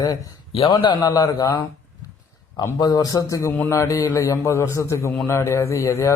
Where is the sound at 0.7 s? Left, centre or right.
Left.